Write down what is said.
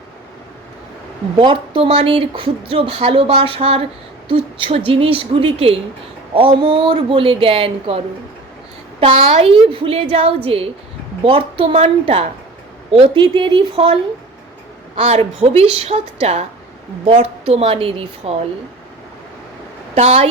বর্তমানের ক্ষুদ্র ভালোবাসার তুচ্ছ জিনিসগুলিকেই অমর বলে জ্ঞান করো। তাই ভুলে যাও যে বর্তমানটা অতীতেরই ফল আর ভবিষ্যৎটা বর্তমানেরই ফল। তাই।